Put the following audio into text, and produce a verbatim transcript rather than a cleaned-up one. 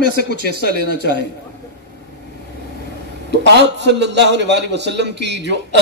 में से कुछ हिस्सा लेना चाहें तो आप सल्लल्लाहु अलैहि वसल्लम की जो।